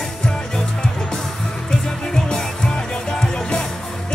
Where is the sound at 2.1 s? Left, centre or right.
Centre.